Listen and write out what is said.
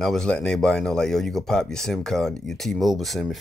I was letting everybody know, like, yo, you can pop your SIM card, your T-Mobile SIM if